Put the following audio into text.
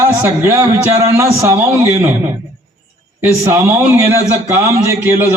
सगळ्या विचारांना सामावून घेणं, हे सामावून घेण्याचं काम जे केलं.